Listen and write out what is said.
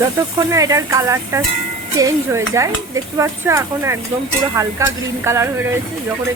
যতক্ষণ না এটার কালারটা চেঞ্জ হয়ে যায়। দেখতে পাচ্ছ এখন একদম পুরো হালকা গ্রিন কালার হয়ে রয়েছে। যখন